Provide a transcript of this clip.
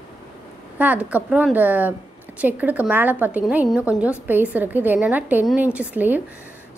அதுக்கப்புறம் அந்த செக்குடுக்கு மேலே பார்த்தீங்கன்னா இன்னும் கொஞ்சம் ஸ்பேஸ் இருக்குது. இது என்னென்னா 10 இன்ச் ஸ்லீவ்.